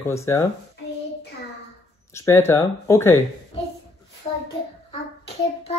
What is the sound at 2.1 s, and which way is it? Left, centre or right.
Speech, centre.